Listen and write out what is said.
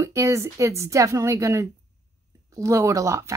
Is it's definitely going to load a lot faster.